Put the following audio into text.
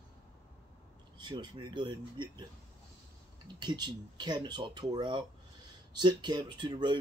She wants me to go ahead and get the kitchen cabinets all tore out, set the cabinets to the road.